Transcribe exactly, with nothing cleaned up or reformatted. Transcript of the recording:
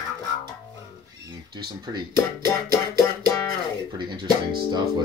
You can do some pretty, pretty interesting stuff with.